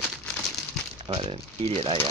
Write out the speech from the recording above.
What an idiot I am.